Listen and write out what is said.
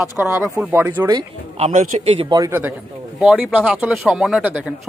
কাজ করা হবে ফুল বডি জুড়েই। আমরা হচ্ছে এই যে বডিটা দেখেন, বডি প্লাস আঁচলের সমন্বয়টা দেখেন।